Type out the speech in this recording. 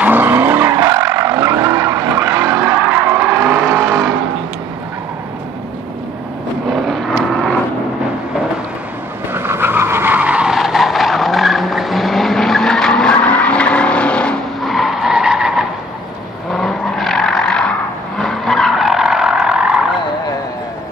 (no speech)